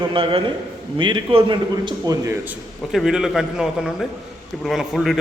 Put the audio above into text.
ఉన్నా కానీ మీ రిక్వైర్మెంట్ గురించి ఫోన్ చేయొచ్చు. ఓకే, వీడియోలో కంటిన్యూ అవుతానండి. ఇప్పుడు మనం ఫుల్ డీటెయిల్స్.